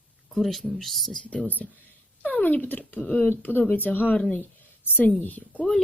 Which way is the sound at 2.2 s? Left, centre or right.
Left.